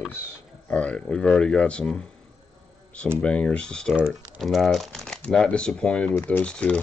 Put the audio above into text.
All right, we've already got some bangers to start. I'm not disappointed with those two.